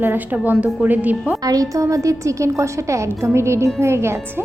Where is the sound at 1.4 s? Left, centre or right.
Right.